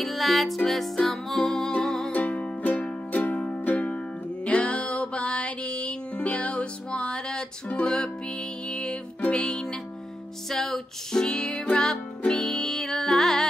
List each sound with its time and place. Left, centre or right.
0.0 s music: centre
2.1 s music: left; by 13.5 s centre